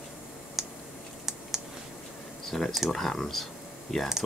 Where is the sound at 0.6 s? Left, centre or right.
Centre.